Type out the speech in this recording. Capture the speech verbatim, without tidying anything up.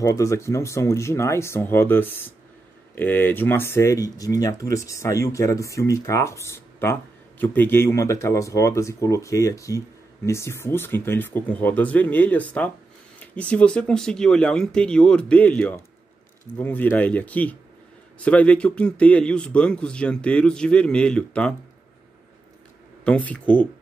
Rodas aqui não são originais, são rodas é, de uma série de miniaturas que saiu, que era do filme Carros, tá? Que eu peguei uma daquelas rodas e coloquei aqui nesse Fusca, então ele ficou com rodas vermelhas, tá? E se você conseguir olhar o interior dele, ó, vamos virar ele aqui, você vai ver que eu pintei ali os bancos dianteiros de vermelho, tá? Então ficou